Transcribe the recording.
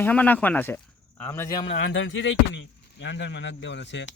હેમાં નાખવાના છે? હમણાં જે હમણાં આંધણ થઈ રહી કે નહીં, એ આંધણમાં નાખી દેવાના છે.